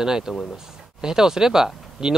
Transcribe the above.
ないと思います。下手をすれば離